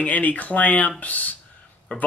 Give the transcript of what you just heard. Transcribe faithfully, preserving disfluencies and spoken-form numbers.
Any clamps or